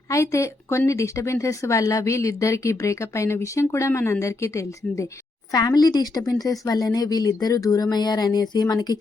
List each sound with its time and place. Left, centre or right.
0.1 s speech: left
5.5 s speech: left